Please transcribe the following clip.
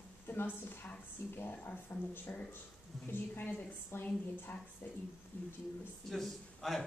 The most attacks you get are from the church. Could you kind of explain the attacks that you do receive? Just, I have.